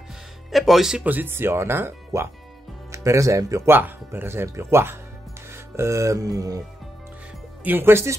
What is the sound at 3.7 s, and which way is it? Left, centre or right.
Speech, right.